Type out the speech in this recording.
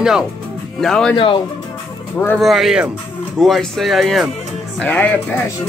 No. Now I know, forever I am who I say I am. And I have passion.